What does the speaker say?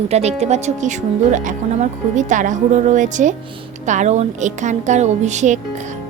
ভিউটা দেখতে পাচ্ছ কি সুন্দর। এখন আমার খুবই তাড়াহুড়ো রয়েছে, কারণ এখানকার অভিষেক।